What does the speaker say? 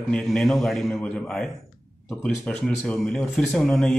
अपनी एक नैनो गाड़ी में वो जब आए तो पुलिस पर्सनल से वो मिले और फिर से उन्होंने।